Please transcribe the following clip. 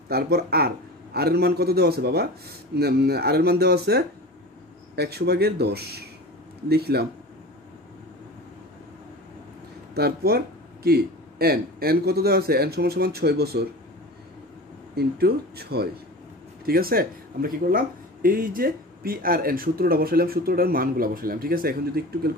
তারপর আর, আর এর মান কত দেওয়া আছে বাবা? আর এর মান দেওয়া আছে 100 ভাগের 10, লিখলাম। তারপর কি এন, এন কত দেওয়া আছে? এন সমান সমান 6 বছর ইন্টু 6, ঠিক আছে। আমরা কি করলাম, এই যে PRN সূত্রটা বসালাম, সূত্রটার মানগুলো বসালাম, ঠিক আছে। এখন যদি একটু